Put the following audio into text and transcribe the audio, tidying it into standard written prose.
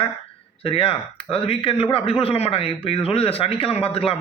சரியா? அதாவது வீக்கெண்டில் கூட அப்படி கூட சொல்ல மாட்டாங்க. இப்போ இது சொல்லுது சனிக்கிழமை பார்த்துக்கலாம்.